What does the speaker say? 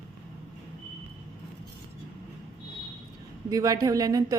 दिवा ठेवल्यानंतर.